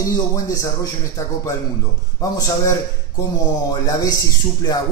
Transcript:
Tenido buen desarrollo en esta Copa del Mundo. Vamos a ver cómo Lavezzi suple a